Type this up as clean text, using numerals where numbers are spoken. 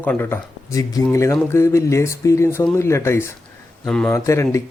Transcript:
കണ്ടട്ടാ. ജിഗ്ഗിങ്ങിൽ നമുക്ക് വലിയ എക്സ്പീരിയൻസ് ഒന്നും ഇല്ല ടൈസ്. നമ്മ തെരണ്ടി.